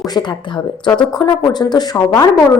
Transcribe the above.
বসে থাকতে হবে যতক্ষণ না পর্যন্ত সবার বরণ।